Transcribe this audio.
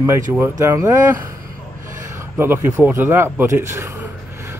Major work down there. Not looking forward to that, but it's